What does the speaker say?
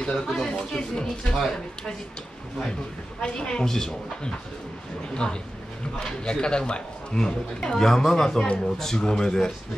美味しいでしょ。焼き方うまい。うん。山形のもち米で。